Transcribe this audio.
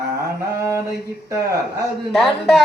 நான் ஆணையிட்டால் அது.